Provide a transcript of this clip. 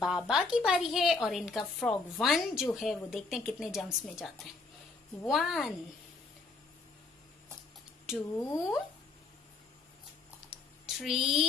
बाबा की बारी है और इनका फ्रॉग 1 जो है वो देखते हैं कितने जंप्स में जाते हैं। 1 2 3।